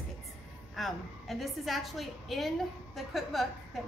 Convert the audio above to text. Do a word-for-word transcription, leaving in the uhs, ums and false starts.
Um, and this is actually in the cookbook that